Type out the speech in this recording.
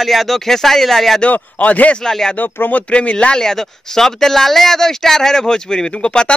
यादव, खेसारी लाल यादव, अवधेश लाल यादव, प्रमोद प्रेमी लाल यादव, सब तो लाल यादव स्टार है रे भोजपुरी में, तुमको पता।